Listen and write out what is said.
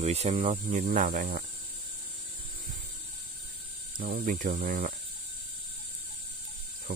Ngửi xem nó như thế nào đấy anh ạ. Nó cũng bình thường thôi em ạ. Không.